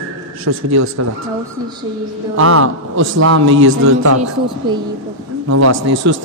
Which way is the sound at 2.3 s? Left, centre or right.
Right.